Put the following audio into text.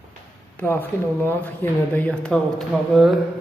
Daxil olaq, yenə də yataq otağı.